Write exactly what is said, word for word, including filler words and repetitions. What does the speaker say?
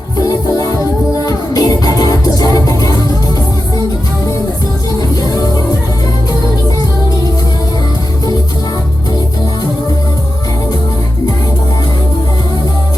Flip flop 이랬다가 또 저랬다가 세상에 아는 소중한 you. 우리 우리 거야. Flip flop, flip flop. 나의 보라.